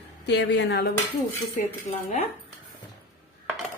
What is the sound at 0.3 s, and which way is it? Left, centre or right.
Speech, left.